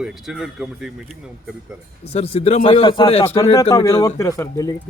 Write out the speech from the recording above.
Extended committee meeting ನಮ್ಗೆ ಕರೀತಾರೆ. Sir, Siddaramaiah ಅವರು ಕೂಡ ಎಕ್ಸ್ಟೆಂಡೆಡ್ ತಾವು ಹೋಗ್ತೀರಾ ಸರ್ ಡೆಲ್ಲಿಗೆ?